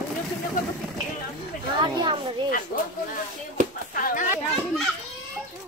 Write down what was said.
আরে আমরা রে।